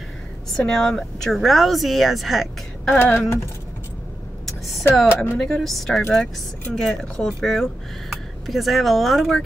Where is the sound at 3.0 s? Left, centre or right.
Left.